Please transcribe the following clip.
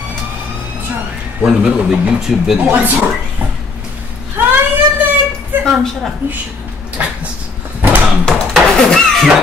We're in the middle of a YouTube video. Oh, I'm sorry. Hi, Alex. Mom, shut up. You shut up. Can I